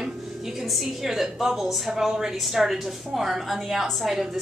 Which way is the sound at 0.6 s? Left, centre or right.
Centre.